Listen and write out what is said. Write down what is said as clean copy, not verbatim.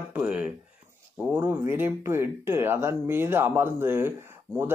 ஒரு விரிப்பு இட்டு அதன் மீது அமர்ந்து.